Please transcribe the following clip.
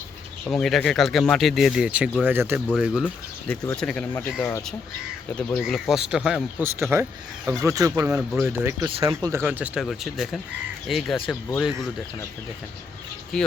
এবং এটাকে কালকে মাটি দিয়ে দিয়েছি গোড়ায়, যাতে বড়িগুলো দেখতে পাচ্ছেন এখানে মাটি দেওয়া আছে, যাতে বড়িগুলো স্পষ্ট হয় এবং পুষ্ট হয় এবং প্রচুর পরিমাণে বড়ি ধরে। একটু স্যাম্পল দেখানোর চেষ্টা করছি। দেখেন এই গাছে বড়িগুলো দেখেন, আপনি দেখেন কি।